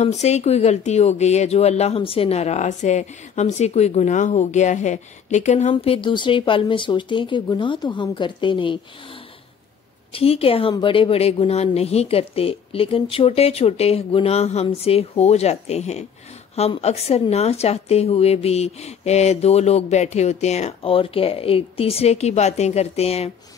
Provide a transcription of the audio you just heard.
हमसे ही कोई गलती हो गई है, जो अल्लाह हमसे नाराज़ है, हमसे कोई गुनाह हो गया है। लेकिन हम फिर दूसरे ही पल में सोचते हैं कि गुनाह तो हम करते नहीं। ठीक है, हम बड़े बड़े गुनाह नहीं करते, लेकिन छोटे छोटे गुनाह हमसे हो जाते हैं। हम अक्सर ना चाहते हुए भी दो लोग बैठे होते हैं और क्या एक तीसरे की बातें करते हैं।